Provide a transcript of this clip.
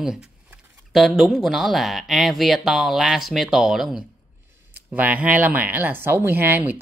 Tên đúng của nó là Aviator Large Metal đó mọi người. Và hai la mã là 6218.